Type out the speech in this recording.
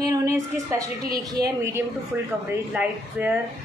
इन्होंने इसकी स्पेशलिटी लिखी है medium to full coverage, light wear.